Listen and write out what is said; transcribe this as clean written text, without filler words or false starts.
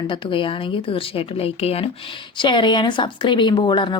കണ്ടെത്തുകയാണെങ്കിൽ തീർച്ചയായിട്ടും ലൈക്ക് ചെയ്യാനും ഷെയർ ചെയ്യാനും സബ്സ്ക്രൈബ് ചെയ്യുമ്പോൾ അറിഞ്ഞ.